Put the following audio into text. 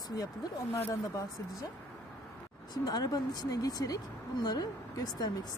Yapılır onlardan da bahsedeceğim. Şimdi arabanın içine geçerek bunları göstermek istiyorum.